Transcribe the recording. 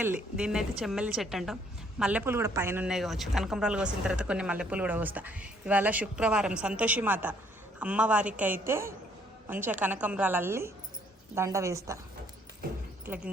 దీన్ని అయితే చెమ్మెల్లి చెట్టు అంటాం. మల్లెపూలు కూడా పైన ఉన్నాయి కావచ్చు. కనకంబరాలు కోసిన తర్వాత కొన్ని మల్లెపూలు కూడా కోస్తా. ఇవాళ శుక్రవారం సంతోషిమాత అమ్మవారికి అయితే మంచిగా కనకంబరాలు అల్లి దండ వేస్తా. ఇట్లా.